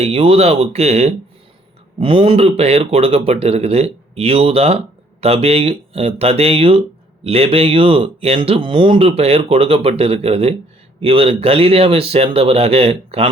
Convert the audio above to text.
யூதாவுக்கு 3 பெயர் கொடுக்கப்பட்டிருக்குது. யூதா, ததேயு, லெபேயு என்று 3 பெயர் கொடுக்கப்பட்டிருக்கிறது. இவர் கலிலேயாவை சேர்ந்தவராக.